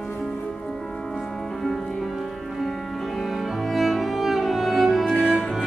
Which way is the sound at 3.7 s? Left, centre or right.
Centre.